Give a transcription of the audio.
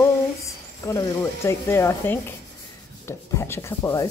Walls. Gone a little bit deep there, I think. To patch a couple of those.